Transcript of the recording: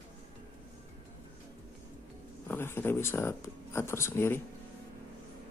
Oke, kita bisa atur sendiri.